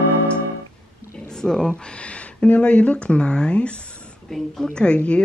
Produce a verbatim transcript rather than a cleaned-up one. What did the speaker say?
So, Eniola, you look nice. Thank you. Look at you.